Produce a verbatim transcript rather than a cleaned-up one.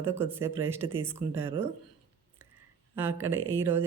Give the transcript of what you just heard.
కొద్దిసేపు రెస్ట్ తీసుకుంటారు అక్కడ. ఈరోజు.